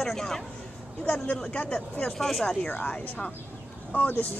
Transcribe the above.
Better now. You got that fuzz out of your eyes, huh? Oh, this is.